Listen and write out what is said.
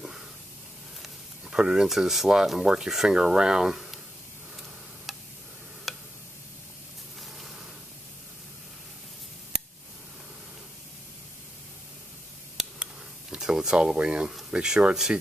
Put it into the slot and work your finger around. Until it's all the way in. Make sure it's